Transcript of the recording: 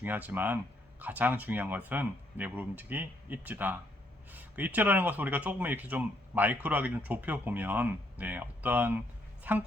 중요하지만 가장 중요한 것은 내 움직이 입지다. 그 입지라는 것을 우리가 조금 이렇게 좀 마이크로하게 좀 좁혀 보면 어떤